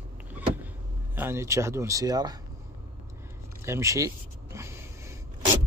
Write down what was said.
يعني تشاهدون السيارة تمشي.